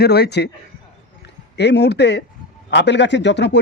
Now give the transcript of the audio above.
রয়েছে। এই মুহূর্তে আপেল গাছের যত্ন।